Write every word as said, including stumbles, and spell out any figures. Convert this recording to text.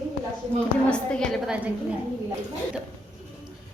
किती मस्त केलं प्राजक्तने.